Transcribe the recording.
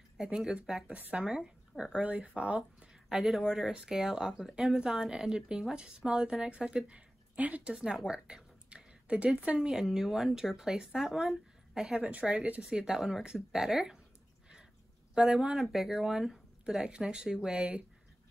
I think it was back this summer or early fall. I did order a scale off of Amazon. It ended up being much smaller than I expected, and it does not work. They did send me a new one to replace that one. I haven't tried it yet to see if that one works better, but I want a bigger one that I can actually weigh.